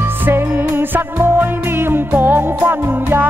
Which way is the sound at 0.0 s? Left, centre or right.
Right.